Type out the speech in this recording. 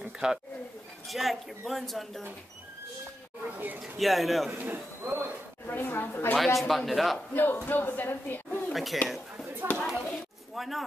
And cut. Jack, your bun's undone. Yeah, I know. Why didn't you button it up? No, but then at the I can't. Why not?